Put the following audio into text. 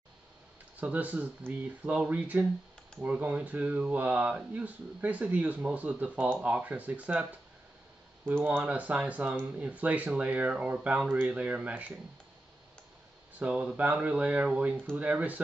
So this is the flow region. We're going to basically use most of the default options, except we want to assign some inflation layer or boundary layer meshing. So the boundary layer will include every